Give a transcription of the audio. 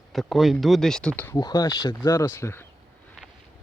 Тако йду десь тут у хащах, зарослях.